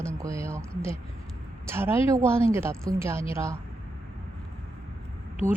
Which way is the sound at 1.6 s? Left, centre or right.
Centre.